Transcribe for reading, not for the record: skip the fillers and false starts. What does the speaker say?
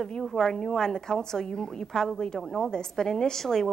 Of you who are new on the council, you probably don't know this, but initially when